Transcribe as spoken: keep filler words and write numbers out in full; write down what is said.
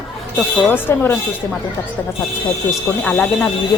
So first time ఎవరైనా చూస్తే మాత్రం ఖచ్చితంగా సబ్స్క్రైబ్ చేసుకోండి. అలాగే నా వీడియో.